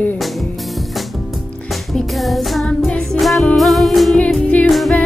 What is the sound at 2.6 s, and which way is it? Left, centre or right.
Music, centre.